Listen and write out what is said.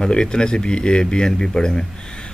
मतलब इतने से BNB पड़े हुए हैं।